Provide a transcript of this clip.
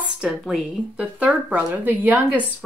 Lee, the third brother, the youngest